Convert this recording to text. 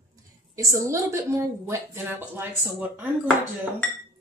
It's a little bit more wet than I would like, so what I'm going to do